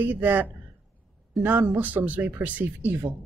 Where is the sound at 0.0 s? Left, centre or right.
Right.